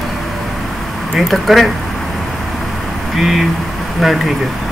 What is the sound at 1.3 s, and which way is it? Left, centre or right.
Speech, centre.